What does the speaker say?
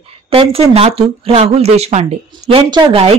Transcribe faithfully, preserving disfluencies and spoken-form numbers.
त्यांचे नातू राहुल देशपांडे यांच्या गायकी.